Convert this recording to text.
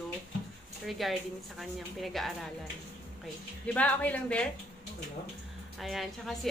Regarding sa kanyang pinag-aaralan. Okay. Di ba? Okay lang there? Okay lang. Ayan. Tsaka si